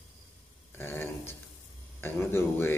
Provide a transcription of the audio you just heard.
And another way.